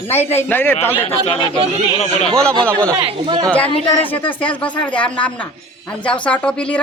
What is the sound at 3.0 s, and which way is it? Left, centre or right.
Speech, right.